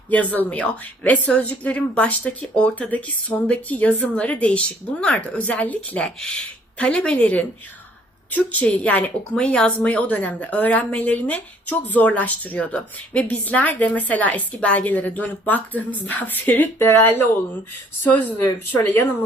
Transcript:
Yazılmıyor ve sözcüklerin baştaki, ortadaki, sondaki yazımları değişik. Bunlar da özellikle talebelerin Türkçeyi, yani okumayı yazmayı o dönemde öğrenmelerini çok zorlaştırıyordu. Ve bizler de mesela eski belgelere dönüp baktığımızda Ferit Devellioğlu'nun sözlüğü şöyle yanımızda.